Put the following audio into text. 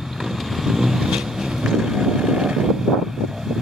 (no speech)